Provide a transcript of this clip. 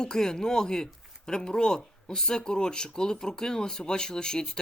Руки, ноги, ребро, усе коротше. Коли прокинулась, побачила, що є.